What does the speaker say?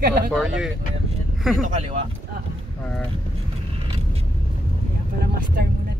For you eh. Dito kaliwa. Ah. Kaya pala master mo na.